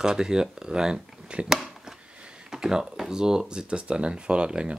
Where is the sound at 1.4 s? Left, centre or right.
Centre.